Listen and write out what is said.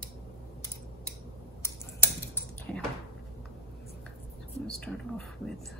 Okay, so I'm going to start off with